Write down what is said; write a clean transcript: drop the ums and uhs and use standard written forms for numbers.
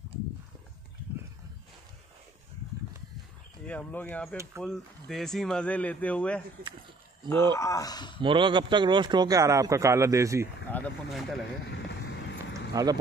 ये हम लोग यहाँ पे फुल देसी मजे लेते हुए। वो मुर्गा कब तक रोस्ट होके आ रहा है आपका काला देसी? आधा पौन घंटा लगेगा। आधा।